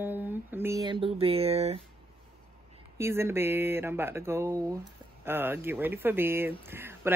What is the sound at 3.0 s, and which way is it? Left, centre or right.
Speech, centre.